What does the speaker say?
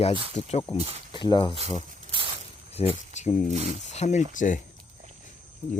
아직도 조금 덜 나와서 그래서 지금 3일째.